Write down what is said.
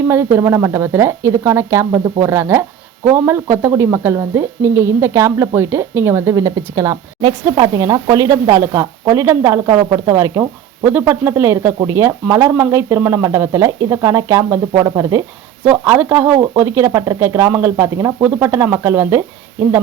ஸ்ரீமதி திருமண மண்டபத்தில் இதுக்கான கேம்ப் வந்து போடுறாங்க. கோமல் கொத்தக்குடி மக்கள் வந்து நீங்கள் இந்த கேம்பில் போயிட்டு நீங்கள் வந்து விண்ணப்பிச்சுக்கலாம். நெக்ஸ்ட் பார்த்தீங்கன்னா கொள்ளிடம் தாலுகா. கொள்ளிடம் தாலுகாவை பொறுத்த வரைக்கும் புதுப்பட்டினத்தில் இருக்கக்கூடிய மலர்மங்கை திருமண மண்டபத்தில் இதற்கான கேம்ப் வந்து போடப்படுது. ஸோ அதுக்காக ஒதுக்கிடப்பட்டிருக்க கிராமங்கள் பார்த்தீங்கன்னா புதுப்பட்டின மக்கள் வந்து இந்த